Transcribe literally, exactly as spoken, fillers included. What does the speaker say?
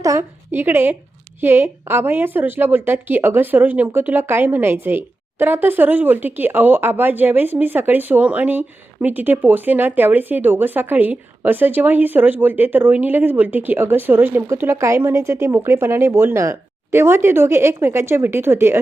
आता इकडे हे आबा या सरोजला बोलतात की अगं सरोज, नेमकं तुला काय म्हणायचंय? तर आता सरोज बोलते की अहो आबा, ज्यावेळेस मी सकाळी सोहम आणि मी तिथे पोहोचले ना, त्यावेळेस हे दोघं सकाळी, असं जेव्हा ही सरोज बोलते तर रोहिणी लगेच बोलते की अगं सरोज, नेमकं तुला काय म्हणायचं ते मोकळेपणाने बोल ना. तेव्हा ते दोघे एकमेकांच्या भेटीत होते.